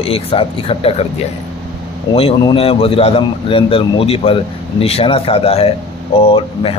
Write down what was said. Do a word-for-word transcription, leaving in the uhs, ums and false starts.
एक साथ इकट्ठा कर दिया है। वहीं उन्होंने वज़ीर आज़म नरेंद्र मोदी पर निशाना साधा है और।